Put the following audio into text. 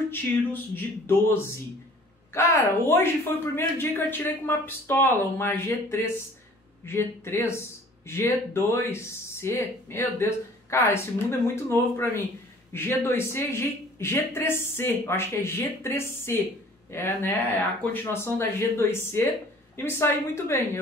Tiros de 12. Cara, hoje foi o primeiro dia que eu atirei com uma pistola, uma G3, G2C, meu Deus. Cara, esse mundo é muito novo pra mim. G2C, G3C, eu acho que é G3C, é, né? É a continuação da G2C e me saí muito bem.